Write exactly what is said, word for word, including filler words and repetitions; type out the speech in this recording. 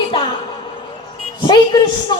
সেই কৃষ্ণ।